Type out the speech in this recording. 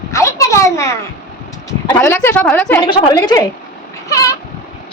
আরেকটা খেলনা। ভালো লাগছে, সব ভালো লাগছে। তোমার এগুলো সব ভালো লেগেছে? হ্যাঁ।